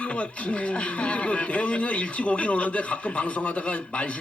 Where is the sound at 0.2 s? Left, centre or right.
Left.